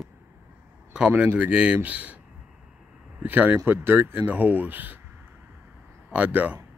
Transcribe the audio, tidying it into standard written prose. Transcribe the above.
Coming into the games, we can't even put dirt in the holes at the